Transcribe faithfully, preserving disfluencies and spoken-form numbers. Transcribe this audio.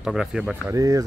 Fotografia by Farias.